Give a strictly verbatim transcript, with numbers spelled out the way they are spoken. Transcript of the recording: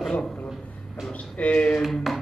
Perdón, perdón, Carlos. Eh,